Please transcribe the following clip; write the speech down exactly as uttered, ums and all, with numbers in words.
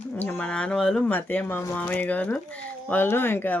ఇంకా మా నాన్న వాళ్ళు, మా అత్తయ్య, మా మామయ్య గారు వాళ్ళు ఇంకా.